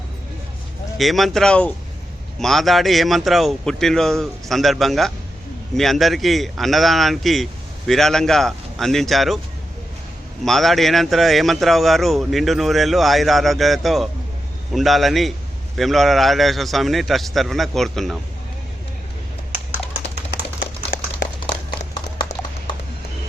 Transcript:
హేమంతరావు మాదాడి హేమంతరావు పుట్టినరోజు సందర్భంగా మీ అందరికీ అన్నదానానికి విరాళంగా అందించారు. మాదాడి హేమంతరావు గారు నిండు నూరేళ్ళు ఆయురారోగ్యాలతో ఉండాలని వేములవాడ రాజరాజేశ్వర స్వామిని ట్రస్ట్ తరఫున కోరుతున్నాం.